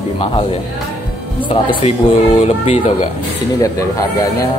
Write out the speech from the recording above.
Lebih mahal ya, 100.000 lebih tuh gak. Di sini lihat dari harganya.